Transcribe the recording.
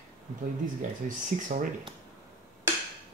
And play this guy, so it's 6 already.